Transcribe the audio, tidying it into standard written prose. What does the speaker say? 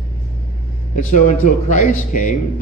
And so until Christ came,